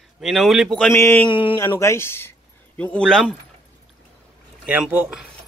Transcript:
May nahuli po kaming ano guys, yung ulam. Ayan po.